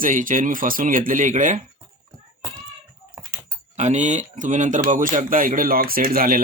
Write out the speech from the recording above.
ही chain मी फसवून घेतलेली इकडे आणि तुम्ही नंतर बघू शकता, इकडे लॉक सेट झालेला.